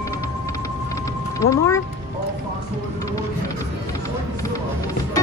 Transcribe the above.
One more?